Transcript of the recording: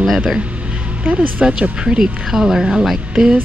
Leather. That is such a pretty color. I like this.